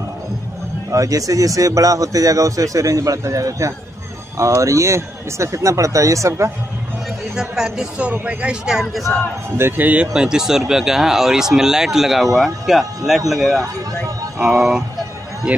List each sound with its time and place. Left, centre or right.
0.9 s a man's voice: right
7.3 s speech: centre
9.6 s a man's voice: right
10.1 s speech: centre